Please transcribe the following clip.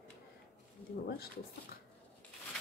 نديرو واش تلصق.